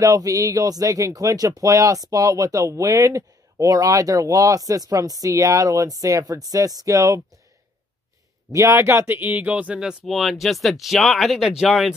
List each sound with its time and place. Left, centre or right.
0.0 s speech: right
1.6 s speech: right
8.5 s speech: right
8.7 s speech: right
9.5 s speech: right
10.0 s speech: centre